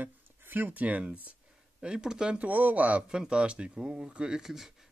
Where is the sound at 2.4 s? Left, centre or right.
Right.